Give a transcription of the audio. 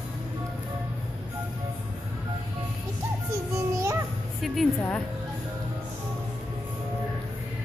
किन सिद्धिने यो? सिद्धिन्छ।